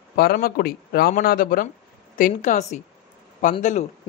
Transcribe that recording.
Paramakudi, Ramanathapuram, Tenkasi, Pandalur.